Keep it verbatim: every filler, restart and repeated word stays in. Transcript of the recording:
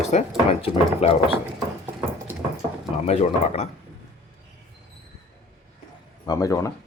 వేస్తే మంచి meet flavour వస్తుంది. మా అమ్మాయి చూడండి పక్కన, మా అమ్మాయి చూడండి.